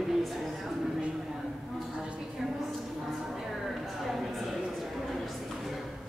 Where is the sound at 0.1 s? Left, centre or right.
Centre.